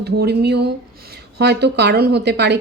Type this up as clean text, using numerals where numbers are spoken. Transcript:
ধর্মীয় হয়তো কারণ হতে পারে।